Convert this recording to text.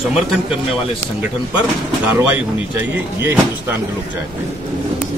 समर्थन करने वाले संगठन पर कार्रवाई होनी चाहिए, ये हिंदुस्तान के लोग चाहते हैं।